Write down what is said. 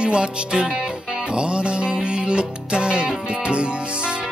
Watched him, thought how he looked out of place.